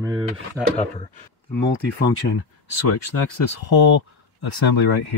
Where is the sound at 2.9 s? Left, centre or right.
Left.